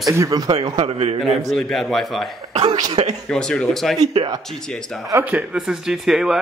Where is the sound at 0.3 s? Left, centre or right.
Right.